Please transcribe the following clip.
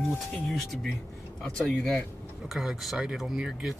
What they used to be, I'll tell you that. Look how excited Omir gets.